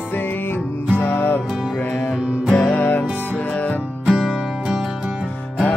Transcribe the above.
Things our granddad said.